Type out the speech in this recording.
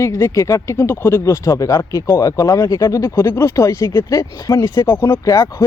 যে কেকারটি কিন্তু ক্ষতিগ্রস্ত হবে। আর কলামের কেকার যদি ক্ষতিগ্রস্ত হয় সেই ক্ষেত্রে নিচে কখনো ক্র্যাক হয়ে।